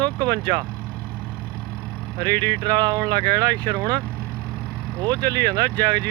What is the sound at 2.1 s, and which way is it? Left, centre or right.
Speech, right.